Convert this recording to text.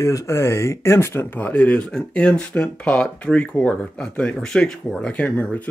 Is a Instant Pot. It is an Instant Pot 3/4, I think, or 6-quart. I can't remember. It's